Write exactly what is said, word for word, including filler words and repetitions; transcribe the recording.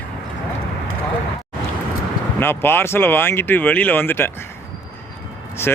நான் பார்சலை வாங்கிட்டு வெளியில் வந்துட்டேன்.